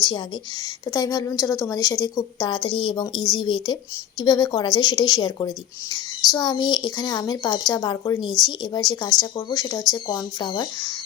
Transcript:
আগে, তো তাই ভাবলাম চলো তোমাদের সাথে খুব তাড়াতাড়ি এবং ইজি ওয়েতে কীভাবে করা যায় সেটাই শেয়ার করে দিই। সো আমি এখানে আমের পাল্পটা বার করে নিয়েছি। এবার যে কাজটা করব সেটা হচ্ছে কর্নফ্লাওয়ার।